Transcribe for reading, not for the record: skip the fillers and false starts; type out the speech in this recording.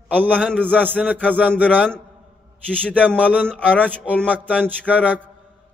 Allah'ın rızasını kazandıran, kişide malın araç olmaktan çıkarak